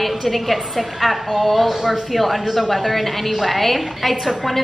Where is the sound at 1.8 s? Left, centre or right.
Right.